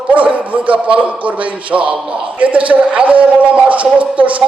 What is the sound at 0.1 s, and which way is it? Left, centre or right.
Speech, right.